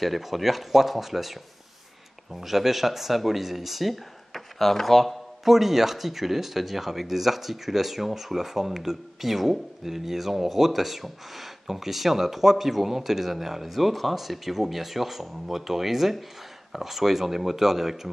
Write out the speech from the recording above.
Qui allait produire trois translations. Donc j'avais symbolisé ici un bras polyarticulé, c'est-à-dire avec des articulations sous la forme de pivots, des liaisons en rotation. Donc ici on a trois pivots montés les uns derrière les autres. Ces pivots bien sûr sont motorisés. Alors soit ils ont des moteurs directement